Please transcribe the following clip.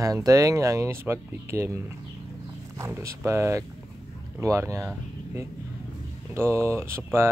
Hunting, yang ini spek big game. Untuk spek luarnya. Oke. Untuk spek.